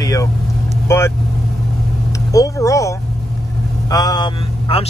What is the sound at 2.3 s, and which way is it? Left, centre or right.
Speech, centre.